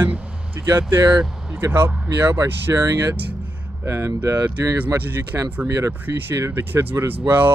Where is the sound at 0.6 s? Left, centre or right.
Right.